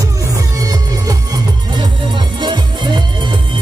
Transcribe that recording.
(no speech)